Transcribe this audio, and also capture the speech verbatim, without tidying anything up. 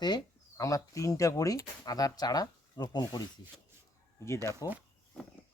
আমরা তিনটা করেই আদার চারা রোপণ করেছি। এই যে দেখো।